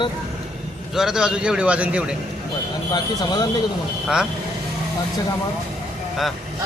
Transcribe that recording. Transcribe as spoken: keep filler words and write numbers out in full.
जोरात वाजू, जेवढे वाजन तेवढे. बरं, आणि बाकी समाधान नाही का तुम्हाला? हा. मागच्या कामात? हा.